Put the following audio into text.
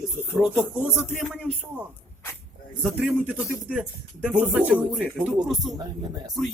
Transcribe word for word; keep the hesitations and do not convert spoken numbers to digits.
Протокол затримання, все. Затримуйте, тоді буде, будемо По щось далі говорити. вулиці, по вулиці, Тут просто на ем ен ес.